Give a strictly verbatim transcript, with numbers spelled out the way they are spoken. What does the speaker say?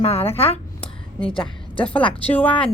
มานะคะ นี่จ้ะจะสลักชื่อว่า